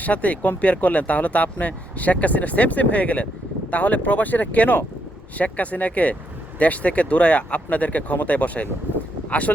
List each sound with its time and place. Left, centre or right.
0.0 s speech: left